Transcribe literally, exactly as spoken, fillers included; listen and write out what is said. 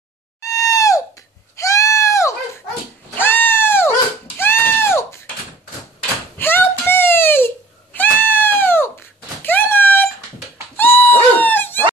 Help! Help! Help! Help! Help me! Help! Come on! Oh,